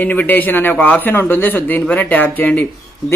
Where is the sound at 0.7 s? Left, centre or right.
Centre.